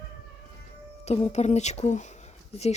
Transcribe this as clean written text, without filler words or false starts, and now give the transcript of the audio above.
В тому парничку.